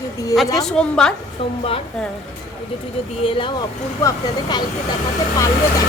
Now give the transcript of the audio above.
আজকে সোমবার। সোমবার। হ্যাঁ, পুজো টুজো দিয়ে এলাম। অপূর্ব, আপনাদের কালকে দেখাতে পারলে।